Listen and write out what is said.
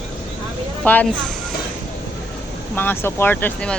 Fans, mga supporters ni Madam.